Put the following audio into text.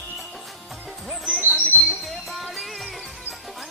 होजी अनकी Devali.